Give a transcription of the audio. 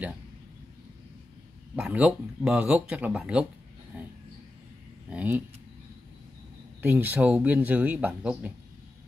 Bản gốc, bờ gốc chắc là bản gốc. Đấy. Tình sầu biên giới bản gốc này.